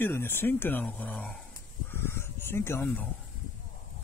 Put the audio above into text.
てるね。選挙なのかな。選挙あんの？